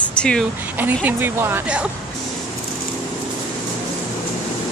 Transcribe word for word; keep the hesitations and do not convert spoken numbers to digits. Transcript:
To anything we want.